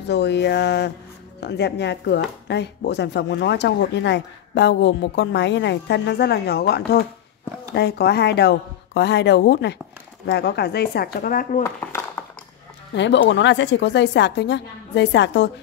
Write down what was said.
Rồi dọn dẹp nhà cửa. Đây, bộ sản phẩm của nó trong hộp như này, bao gồm một con máy như này, thân nó rất là nhỏ gọn thôi. Đây, có hai đầu hút này và có cả dây sạc cho các bác luôn. Đấy, bộ của nó là sẽ chỉ có dây sạc thôi nhá, dây sạc thôi.